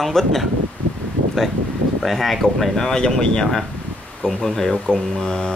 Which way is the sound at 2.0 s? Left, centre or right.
Centre.